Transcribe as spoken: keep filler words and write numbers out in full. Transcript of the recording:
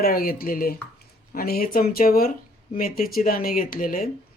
डाळ घेतलेली आहे आणि हे चमच्यावर मेथीचे दाणे घेतलेले आहेत.